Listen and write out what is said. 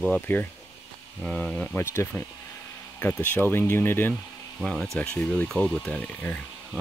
Up here, not much different. Got the shelving unit in. Wow, that's actually really cold with that air.